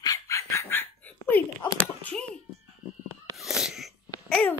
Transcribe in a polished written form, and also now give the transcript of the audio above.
Mày là âm khổ chi. Em.